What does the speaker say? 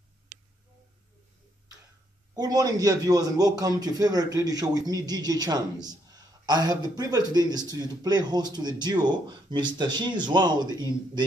Good morning, dear viewers, and welcome to your favorite radio show with me, DJ Chams. I have the privilege today in the studio to play host to the duo, Mr. Shizwao, the